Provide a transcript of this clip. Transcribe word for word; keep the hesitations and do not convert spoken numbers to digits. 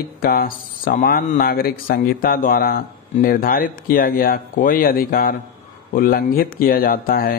का समान नागरिक संहिता द्वारा निर्धारित किया गया कोई अधिकार उल्लंघित किया जाता है।